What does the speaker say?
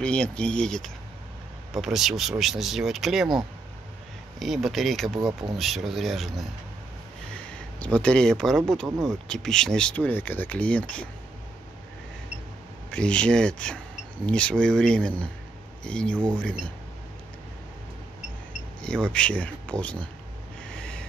Клиент не едет, попросил срочно сделать клемму, и батарейка была полностью разряженная. С батареей поработал, ну, типичная история, когда клиент приезжает не своевременно и не вовремя, и вообще поздно.